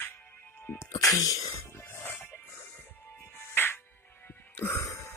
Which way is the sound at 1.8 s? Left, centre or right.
Left.